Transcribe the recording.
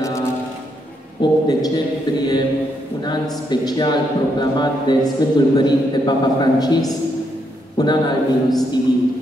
La 8 decembrie, un an special proclamat de Sfântul Părinte Papa Francisc, un an al milostivirii.